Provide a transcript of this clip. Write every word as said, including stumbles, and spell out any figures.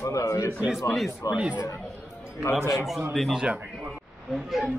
Please, please, please. Abi, şimdi şunu deneyeceğim.